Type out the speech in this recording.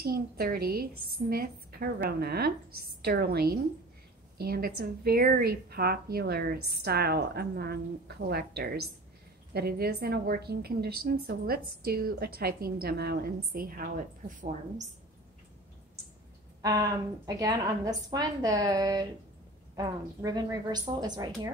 1930 Smith Corona Sterling, and it's a very popular style among collectors, but it is in a working condition, so let's do a typing demo and see how it performs. Again, on this one, the ribbon reversal is right here.